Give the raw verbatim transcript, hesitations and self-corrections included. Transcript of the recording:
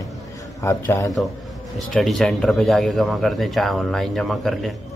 आप चाहें तो स्टडी सेंटर पे जाके जमा कर दें, चाहे ऑनलाइन जमा कर लें।